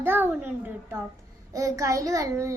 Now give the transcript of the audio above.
അതാവുന്നുണ്ട് കേട്ടോ. കയ്യിൽ വെള്ളം.